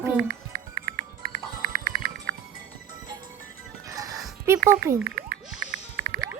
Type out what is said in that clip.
삐뽀핀.